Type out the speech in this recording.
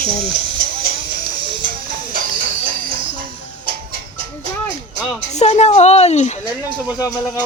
Sana all. Kailan lang sumasama lang.